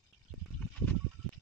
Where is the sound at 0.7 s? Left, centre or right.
Left.